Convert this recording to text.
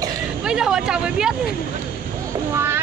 Bây giờ bọn cháu mới biết.